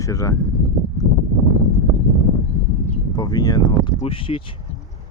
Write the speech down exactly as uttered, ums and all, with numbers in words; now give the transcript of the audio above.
Się, że powinien odpuścić.